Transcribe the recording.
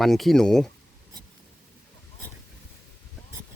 มันขี้หนู